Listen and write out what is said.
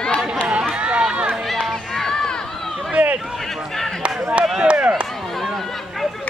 Chip in. Get up there.